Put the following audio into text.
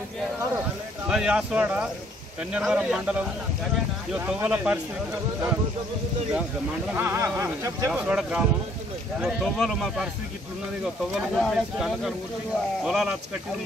మరి యాసవాడ గన్నేరువరం మండలం ఇక తొవ్వల పరిస్థితి మండలం యాసవాడ గ్రామం. ఇక తొవ్వలు మా పరిస్థితికి ఇట్లున్నది. ఇక తొవ్వలు కూర్చేసి కనకాలు కూర్చి పొలాలు అచ్చకట్టి.